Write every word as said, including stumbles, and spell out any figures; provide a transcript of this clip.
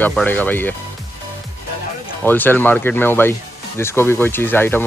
का पड़ेगा भाई ये। होलसेल मार्केट में हो भाई, जिसको भी कोई चीज़ आइटम।